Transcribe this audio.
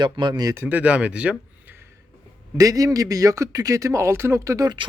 Yapma niyetinde devam edeceğim. Dediğim gibi yakıt tüketimi 6.4.